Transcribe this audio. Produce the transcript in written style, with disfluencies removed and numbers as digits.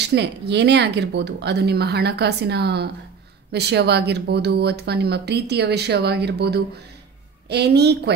ಪ್ರಶ್ನೆ ಏನೇ ಆಗಿರ್ಬೋದು, ಅದು ನಿಮ್ಮ ಹಣಕಾಸಿನ ವಿಷಯವಾಗಿರ್ಬೋದು ಅಥವಾ ನಿಮ್ಮ ಪ್ರೀತಿಯ ವಿಷಯವಾಗಿರ್ಬೋದು, ಎನಿ.